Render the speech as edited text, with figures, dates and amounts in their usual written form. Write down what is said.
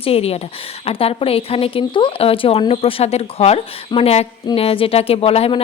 এরিয়াটা। আর তারপরে এখানে কিন্তু যে অন্নপ্রসাদের ঘর, মানে এক যেটাকে বলা হয় মানে।